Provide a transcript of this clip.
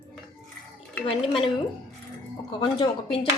ఇవన్నీ మనం కొంచెం ఒక పించ్.